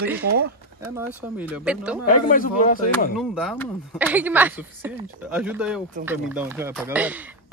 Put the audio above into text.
Aqui com É nóis, família. Ergue mais o braço aí, mano. Não dá, mano. Ergue mais. É o suficiente. Ajuda eu pra me dar um joia pra galera.